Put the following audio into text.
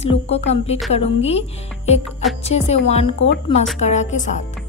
Look को complete करूंगी एक अच्छे से one coat mascara के साथ।